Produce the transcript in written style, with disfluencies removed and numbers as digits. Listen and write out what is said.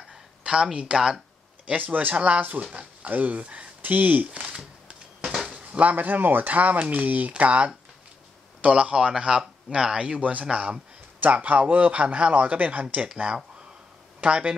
ถ้ามีการ์ด S เวอร์ชันล่าสุดเออที่ ร่าง Battle Mode ถ้ามันมีการ์ด ตัวละครนะครับหงายอยู่บนสนามจาก power 1,500 ก็เป็น 1,700 แล้ว กลายเป็น